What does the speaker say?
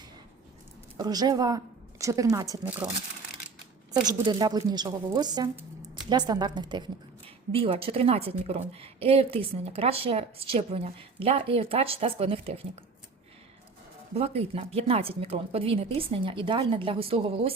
Рожева 14 мікрон. Це вже буде для плотнішого волосся, для стандартних технік. Біла 14 мікрон. Air тиснення, краще зчеплення для Air Touch та складних технік. Блакитна 15 мікрон. Подвійне тиснення, ідеальне для густого волосся.